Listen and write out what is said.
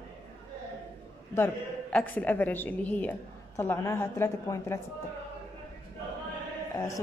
ضرب X ال average اللي هي طلعناها 3.36.